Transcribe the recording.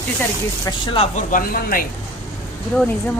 వచ్చేసరికి special offer 119. Bro, నిజం.